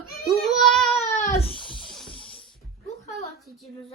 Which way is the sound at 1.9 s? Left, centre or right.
Centre.